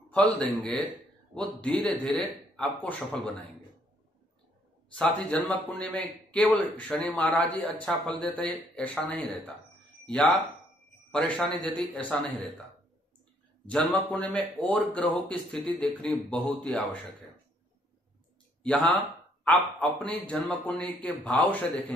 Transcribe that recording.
फल देंगे वो धीरे धीरे आपको सफल बनाएंगे। साथ ही जन्म कुंडली में केवल शनि महाराज ही अच्छा फल देते ऐसा नहीं रहता, या परेशानी देती ऐसा नहीं रहता। जन्म कुंडली में और ग्रहों की स्थिति देखनी बहुत ही आवश्यक है। यहां आप अपनी जन्म कुंडली के भाव से देखेंगे।